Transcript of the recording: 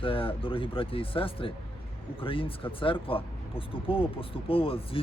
Дорогі браті і сестри, українська церква поступово-поступово.